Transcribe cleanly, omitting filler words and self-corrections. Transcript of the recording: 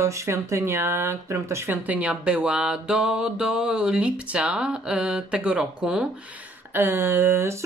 Którym to świątynia była do lipca tego roku. Z